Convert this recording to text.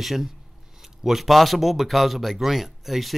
Was possible because of a grant. A.